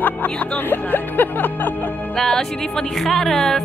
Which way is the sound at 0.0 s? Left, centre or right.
Left.